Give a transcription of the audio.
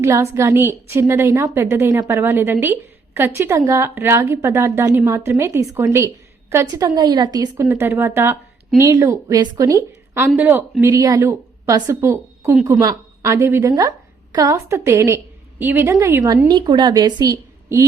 Glass కానీ చిన్నదైనా పెద్దదైనా పర్వాలేదండి. ఖచ్చితంగా రాగి పదార్థాన్ని మాత్రమే తీసుకోండి. ఖచ్చితంగా ఇలా తీసుకున్న తర్వాత నీళ్లు వేసుకుని అందులో మిరియాలు, పసుపు, కుంకుమ, అదేవిధంగా కాస్త తేనె, ఈ విధంగా ఇవన్నీ కూడా వేసి ఈ